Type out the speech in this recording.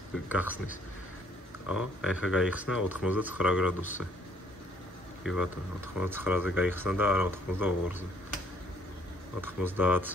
გახსნის. აი ხა გაიხსნა 89 გრადუსზე. კი ბატონო, 89-ზე გაიხსნა და არა 82-ზე. 90.